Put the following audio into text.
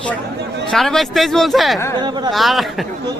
22.5 23 বলছে। আর।